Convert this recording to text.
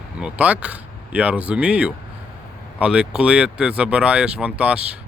Ну так, я розумію. Але коли ти забираєш вантаж